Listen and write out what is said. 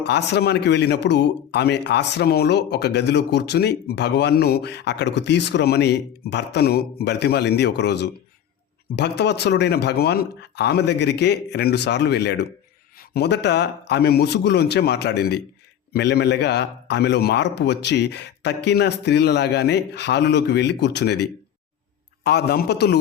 ఆశ్రమానికి వెళ్ళినప్పుడు ఆమె ఆశ్రమంలో ఒక గదిలో కూర్చుని భగవాన్ను అక్కడకు తీసుకురమ్మని భర్తను బ్రతిమాలింది ఒకరోజు. భక్తవత్సలుడైన భగవాన్ ఆమె దగ్గరికే రెండుసార్లు వెళ్ళాడు. మొదట ఆమె ముసుగులోంచే మాట్లాడింది. మెల్లమెల్లగా ఆమెలో మార్పు వచ్చి తక్కిన స్త్రీలలాగానే హాలులోకి వెళ్ళి కూర్చునేది. ఆ దంపతులు.